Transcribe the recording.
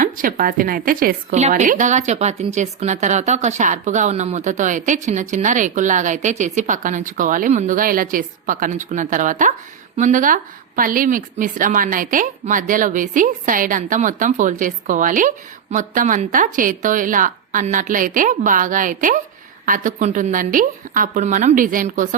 చపాతీని అయితే చేసుకోవాలి. పెద్దగా చపాతీని చేసుకున్న తర్వాత ఒక షార్ప్గా ఉన్న మూతతో అయితే చిన్న చిన్న రేకుల్లాగా అయితే చేసి పక్కన ఉంచుకోవాలి. ముందుగా ఇలా చేసి పక్కన ఉంచుకున్న తర్వాత ముందుగా పల్లి మిశ్రమాన్ని అయితే మధ్యలో వేసి సైడ్ అంతా మొత్తం ఫోల్డ్ చేసుకోవాలి. మొత్తం అంతా చేత్తో ఇలా అన్నట్లయితే బాగా అయితే అతుక్కుంటుందండి. అప్పుడు మనం డిజైన్ కోసం.